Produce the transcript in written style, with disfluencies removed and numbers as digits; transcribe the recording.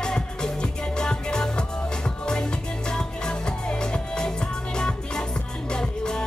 If you get down, get up, oh, oh. When you get down, get up, eh, eh. Tsamina, mina, sangalewa.